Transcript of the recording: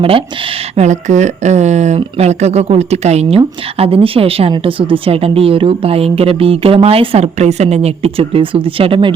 നമ്മുടെ വിളക്കൊക്കെ കൊളുത്തി കഴിഞ്ഞു. അതിന് ശേഷമാണ് കേട്ടോ സുധിച്ചേട്ടന്റെ ഈ ഒരു ഭയങ്കര ഭീകരമായ സർപ്രൈസ് എന്നെ ഞെട്ടിച്ചത്. സുധിച്ചേട്ടൻ.